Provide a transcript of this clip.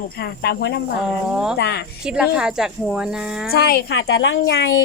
ค่ะ ตามหัวน้ำหวานจ้า คิดราคาจากหัวน้ำ ใช่ค่ะจะร่างใหญ่